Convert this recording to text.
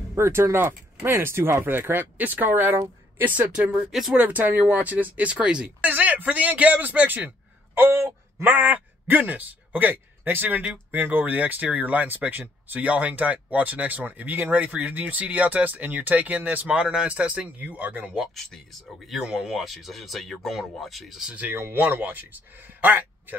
We're gonna turn it off. Man, it's too hot for that crap. It's Colorado. It's September. It's whatever time you're watching this. It's crazy. That is it for the in-cab inspection. Oh my goodness. Okay, next thing we're gonna do, we're gonna go over the exterior light inspection. So y'all hang tight, watch the next one. If you're getting ready for your new CDL test and you're taking this modernized testing, you are gonna watch these. Okay, you're gonna wanna watch these. I shouldn't say you're going to watch these. I should say you're gonna wanna watch these. All right.